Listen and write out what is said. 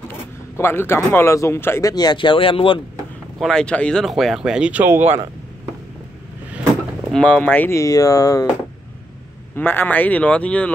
Các bạn cứ cắm vào là dùng chạy biết nhà chè đỗ đen luôn. Con này chạy rất là khỏe, khỏe như trâu các bạn ạ. Mà máy thì mã máy thì nó thứ nhất.